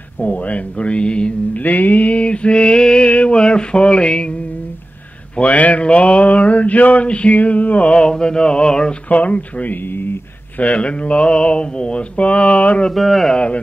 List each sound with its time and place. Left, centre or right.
0.2 s mantra: left
1.5 s mantra: left
3.1 s a sound: left
5.3 s mantra: left
9.1 s mantra: left
9.8 s speech: left
10.6 s mantra: left
12.9 s a man's voice: centre